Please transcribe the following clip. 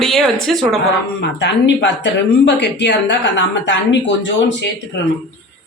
அப்படியே வச்சு சுட போகிறோம். ஆமாம், தண்ணி பத்த ரொம்ப கெட்டியாக இருந்தால் நம்ம தண்ணி கொஞ்சோன்னு சேர்த்துக்கிறணும்.